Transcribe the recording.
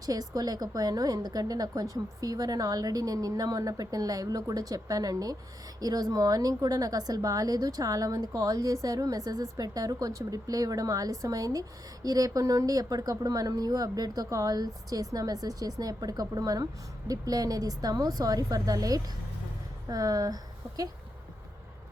చేసుకోలేకపోయాను, ఎందుకంటే నాకు కొంచెం ఫీవర్ అని ఆల్రెడీ నేను నిన్న మొన్న పెట్టిన లైవ్లో కూడా చెప్పానండి. ఈరోజు మార్నింగ్ కూడా నాకు అసలు బాగాలేదు. చాలామంది కాల్ చేశారు, మెసేజెస్ పెట్టారు, కొంచెం రిప్లై ఇవ్వడం ఆలస్యమైంది. ఈ రేపటి నుండి ఎప్పటికప్పుడు మనం న్యూ అప్డేట్తో కాల్స్ చేసినా, మెసేజ్ చేసినా ఎప్పటికప్పుడు మనం రిప్లై అనేది ఇస్తాము. Sorry for the late. Okay.